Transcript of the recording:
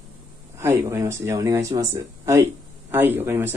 はい、わかりました。じゃあお願いします。はい。はい、わかりました。